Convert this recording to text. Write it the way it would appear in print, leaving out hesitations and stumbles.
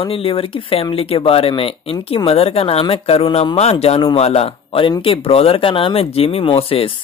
Johnny liver की family के बारे में। इनकी मदर का नाम है करुणम्मा जानुमाला और इनके ब्रदर का नाम है जिमी मोसेस।